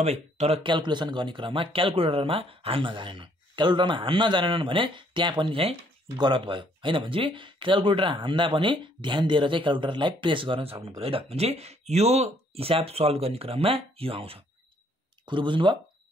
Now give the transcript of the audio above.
सबै, तर क्यालकुलेसन गर्ने क्रममा क्यालकुलेटरमा हान्न जानेनन्, क्यालकुलेटरमा हान्न जानेनन् भने त्यहाँ पनि चाहिँ गलत भयो हैन। भनेपछि क्यालकुलेटर हान्दा पनि ध्यान दिएर चाहिँ क्यालकुलेटरलाई प्रेस गर्न सक्नु पर्यो है त। भनेपछि यो हिसाब सल्भ गर्ने क्रममा यो आउँछ। कुरो बुझ्नुभयो?